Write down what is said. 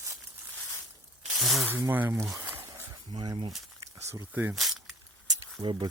Наразі маємо сорти Веба.